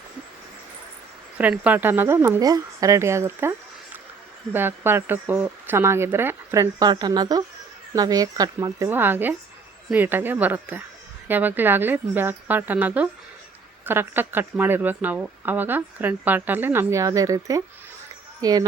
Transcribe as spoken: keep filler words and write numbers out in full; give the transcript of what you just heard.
Front part ಅನ್ನೋದು ನಮಗೆ ready ಆಗುತ್ತೆ. ಬ್ಯಾಕ್ ಪಾರ್ಟಕ್ಕೂ ಚೆನ್ನಾಗಿದ್ದರೆ ಫ್ರಂಟ್ ಪಾರ್ಟ್ ಅನ್ನೋದು ನಾವು ಹೇಗೆ ಕಟ್ ಮಾಡ್ತೀವೋ ಹಾಗೆ ನೀಟಾಗೆ ಬರುತ್ತೆ. ಯಾವಾಗಲೇ ಆಗಲಿ ಬ್ಯಾಕ್ ಪಾರ್ಟ್ ಅನ್ನೋದು ಕರೆಕ್ಟಾಗಿ ಕಟ್ ಮಾಡಿರ್ಬೇಕು ನಾವು. ಆವಾಗ ಫ್ರಂಟ್ ಪಾರ್ಟಲ್ಲಿ ನಮ್ಗೆ ಯಾವುದೇ ರೀತಿ ಏನು.